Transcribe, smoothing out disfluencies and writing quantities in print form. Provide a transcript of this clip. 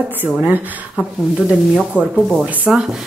Appunto del mio corpo borsa.